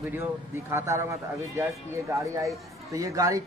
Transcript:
Video दिखाता रहूँगा। तो अभी जस्ट ये गाड़ी आई, तो ये गाड़ी।